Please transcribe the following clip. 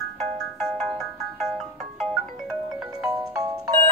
(no speech)